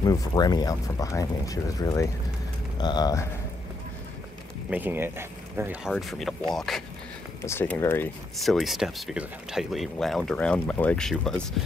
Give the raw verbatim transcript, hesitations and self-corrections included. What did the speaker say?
Move Remy out from behind me. She was really uh, making it very hard for me to walk. I was taking very silly steps because of how tightly wound around my leg she was.